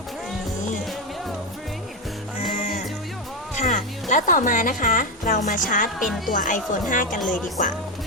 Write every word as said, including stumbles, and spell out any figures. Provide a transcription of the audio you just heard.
นี่ อ่า ค่ะ แล้วต่อมานะคะ เรามาชาร์จเป็นตัว iPhone ห้า กันเลยดีกว่า